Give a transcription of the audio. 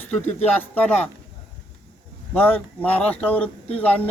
वस्तुस्थिती असताना मग महाराष्ट्रावरतीच अन्याय.